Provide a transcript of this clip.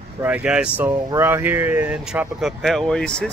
Right guys, so we're out here in Tropica Pet Oasis.